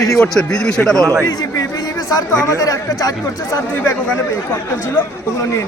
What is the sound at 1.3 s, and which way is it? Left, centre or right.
Speech, left.